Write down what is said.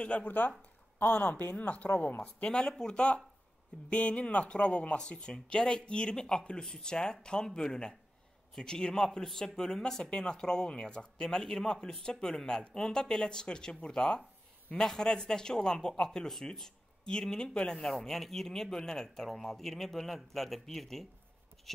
Sözlər burada A ilə B-nin natural olması. Deməli, burada B-nin natural olması üçün gərək 20 A plus 3-ə tam bölünə. Çünki 20 A plus 3-ə bölünməsə B natural olmayacaq. Deməli, 20 A plus 3-ə bölünməlidir. Onda belə çıxır ki, burada məxrəcdəki olan bu A plus 3 20-nin bölənləri olmalı. Yəni 20-yə bölünən ədədlər olmalıdır. 20-yə bölünən ədədlər də 1-dir.